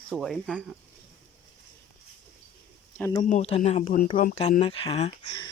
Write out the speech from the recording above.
สวยมาก อนุโมทนาบุญร่วมกันนะคะ